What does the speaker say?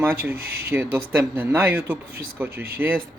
Macie oczywiście dostępne na YouTube, wszystko oczywiście jest.